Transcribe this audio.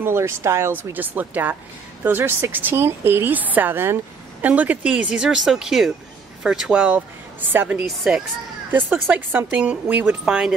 Similar styles we just looked at. Those are $16.87. And look at these. These are so cute for $12.76. This looks like something we would find.